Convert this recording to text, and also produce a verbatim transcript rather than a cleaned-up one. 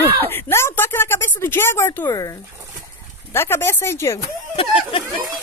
Não, toca na cabeça do Diego, Arthur. Dá a cabeça aí, Diego.